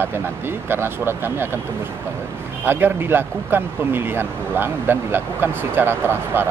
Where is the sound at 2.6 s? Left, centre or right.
Right.